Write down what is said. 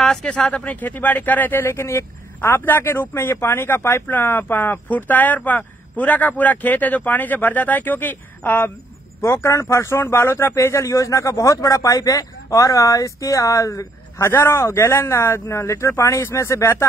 आस के साथ अपनी खेतीबाड़ी कर रहे थे, लेकिन एक आपदा के रूप में ये पानी का पाइप फूटता है और पूरा का पूरा खेत है जो पानी से भर जाता है, क्योंकि पोकरण फरसोन बालोतरा पेयजल योजना का बहुत बड़ा पाइप है और इसकी हजारों गैलन लीटर पानी इसमें से बहता।